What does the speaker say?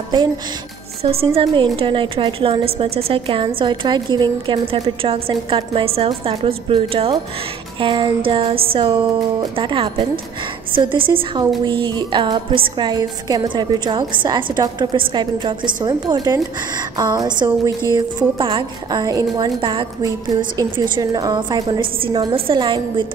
Happen. So since I'm an intern, I try to learn as much as I can. So I tried giving chemotherapy drugs and cut myself. That was brutal. And so that happened. So this is how we prescribe chemotherapy drugs. So as a doctor, prescribing drugs is so important. So we give 4 bag. In one bag, we use infusion 500 cc normal saline with